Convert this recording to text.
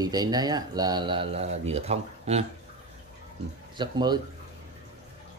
Trên đây á, là nhựa thông ha, rất mới.